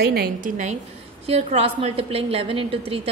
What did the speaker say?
99. Here cross multiplying 11 into 3.